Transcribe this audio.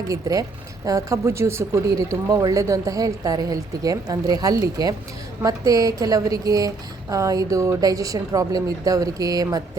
ಆಗಿದ್ದರೆ ಕಬ್ಬು ಜ್ಯೂಸು ಕುಡೀರಿ, ತುಂಬ ಒಳ್ಳೆಯದು ಅಂತ ಹೇಳ್ತಾರೆ ಹೆಲ್ತಿಗೆ, ಅಂದರೆ ಹಲ್ಲಿಗೆ. ಮತ್ತು ಕೆಲವರಿಗೆ ಇದು ಡೈಜೆಷನ್ ಪ್ರಾಬ್ಲಮ್ ಇದ್ದವರಿಗೆ ಮತ್ತು.